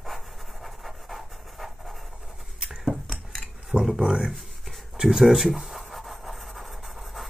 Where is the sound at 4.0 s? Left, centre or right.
Centre.